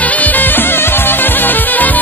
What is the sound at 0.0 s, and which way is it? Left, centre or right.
Music, left.